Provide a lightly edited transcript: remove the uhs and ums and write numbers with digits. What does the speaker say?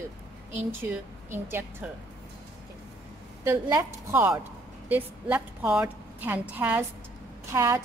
Into injector. The left part, this left part can test cat.